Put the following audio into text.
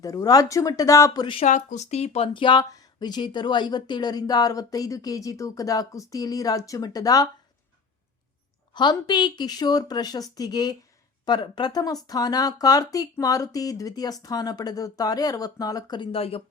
ರಾಜ್ಯಮಟ್ಟದ ಪುರುಷ ಕುಸ್ತಿ ಪಂದ್ಯ ವಿಜೇತರು. 57ರಿಂದ 65 ಕೆಜಿ ತೂಕದ ಕುಸ್ತಿಯಲ್ಲಿ ರಾಜ್ಯಮಟ್ಟದ ಹಂಪಿ ಕಿಶೋರ್ ಪ್ರಶಸ್ತಿಗೆ ಪ್ರಥಮ ಸ್ಥಾನ, ಕಾರ್ತಿಕ್ ಮಾರುತಿ ದ್ವಿತೀಯ ಸ್ಥಾನ ಪಡೆದುತ್ತಾರೆ. 64ರಿಂದ